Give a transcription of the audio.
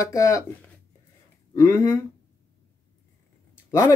Up. Mm-hmm. A lot of